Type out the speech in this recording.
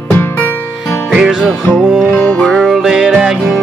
There's a whole world that I can